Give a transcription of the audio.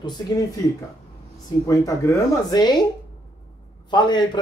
Significa 50 gramas em... Falem aí pra